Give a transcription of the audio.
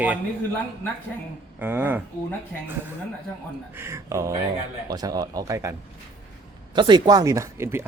อ่อนนี่คือนักแข่ง อ่า กูนักแข่งคนนั้นน่ะช่างอ่อนน่ะ อ๋อ ใกล้กันแหละ อ๋อช่างอ่อนอ๋อใกล้กัน ก็สีกว้างดีนะ NPR.